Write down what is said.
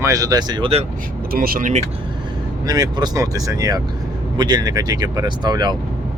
Майже 10 годин, тому що не міг проснутися ніяк. Будильника тільки переставляв.